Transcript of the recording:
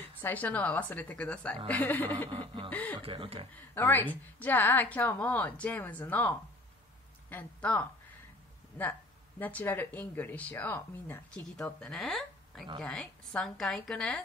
最初のは忘れてください。 Okay. Alright. じゃあ、今日もジェームズの、 Natural English をみんな聞き取ってね。OK。3回いくね。